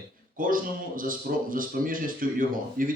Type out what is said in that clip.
Кожному за спроміжністю його. І